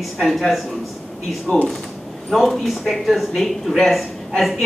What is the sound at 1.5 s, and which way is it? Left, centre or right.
Speech, left.